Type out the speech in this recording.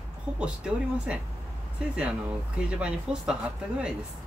ほぼしておりません。せいぜい掲示板にポスター貼ったぐらいです。